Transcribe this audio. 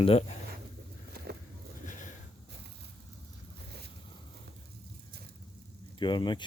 De görmek.